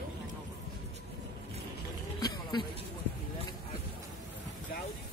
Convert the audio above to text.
Collaboration with 11 architects. Gaudi.